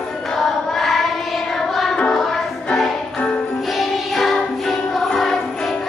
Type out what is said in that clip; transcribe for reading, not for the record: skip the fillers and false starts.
Go gliding in a one-horse sleigh. Giddy up, jingle horse, pick